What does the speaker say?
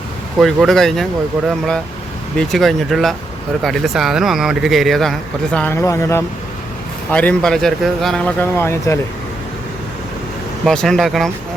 കോഴിക്കോട് കഴിഞ്ഞ് കോഴിക്കോട് നമ്മളെ ബീച്ച് കഴിഞ്ഞിട്ടുള്ള ഒരു കടയിൽ സാധനം വാങ്ങാൻ വേണ്ടിയിട്ട് കയറിയതാണ്. കുറച്ച് സാധനങ്ങൾ വാങ്ങിയിടാം. അരിയും പലചരക്ക് സാധനങ്ങളൊക്കെ ഒന്ന് വാങ്ങിച്ചാൽ ഭക്ഷണം ഉണ്ടാക്കണം.